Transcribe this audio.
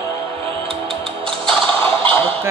Ok.